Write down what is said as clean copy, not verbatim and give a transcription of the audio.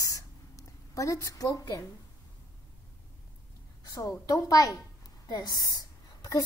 But it's broken. So don't buy this because